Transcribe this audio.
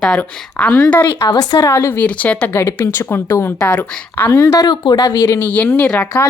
అందరి అవసరాలు వీరి చేత గడిపించుకుంటూ ఉంటారు. అందరూ కూడా వీరిని ఎన్ని రకాల.